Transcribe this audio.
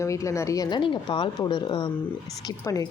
வீட்டில் நிறையன்னா நீங்கள் பால் powder skip பண்ணிவிட்டு.